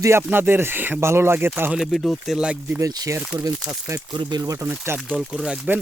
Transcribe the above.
যদি আপনাদের ভালো লাগে তাহলে ভিডিওতে লাইক দিবেন, শেয়ার করবেন, সাবস্ক্রাইব করে বেল বাটনে চাপ দল করে রাখবেন।